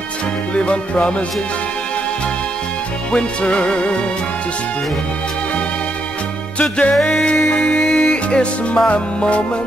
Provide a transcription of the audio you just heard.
Live on promises, winter to spring. Today is my moment.